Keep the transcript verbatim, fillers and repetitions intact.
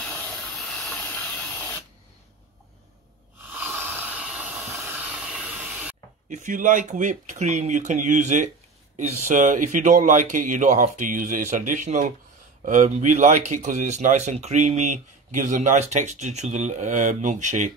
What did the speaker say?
If you like whipped cream, you can use it. It's, uh, if you don't like it, you don't have to use it. It's additional. Um, we like it 'cause it's nice and creamy, gives a nice texture to the uh, milkshake.